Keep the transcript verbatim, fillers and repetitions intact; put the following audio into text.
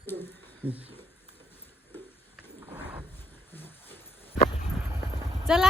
चला.